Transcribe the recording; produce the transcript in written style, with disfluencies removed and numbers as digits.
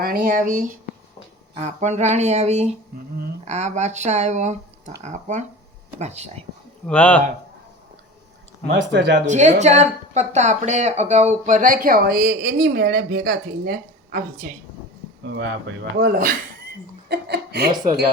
રાણી આવી, આ પણ રાણી આવી, આ બાદશાહ આવ્યો, તો આ પણ બાદશાહ આવ્યો. વાહ. મસ્ત જાદુ છે હો. જે ચાર પત્તા આપણે અગાઉ ઉપર રાખ્યા હોય એ એની મેળે ભેગા થઈને આવી જાય. વાહ ભાઈ વાહ. બોલો. મસ્ત જાદુ.